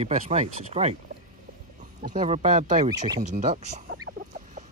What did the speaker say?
Your best mates, it's great. It's never a bad day with chickens and ducks.